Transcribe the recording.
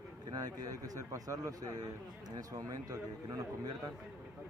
Que nada, hay que hacer pasarlos en ese momento, que no nos conviertan.